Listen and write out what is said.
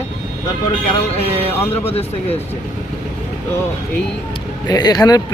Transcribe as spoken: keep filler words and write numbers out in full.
তারপরে কেরালা, অন্ধ্রপ্রদেশ থেকে এসছে। তো এই এ- এখানে।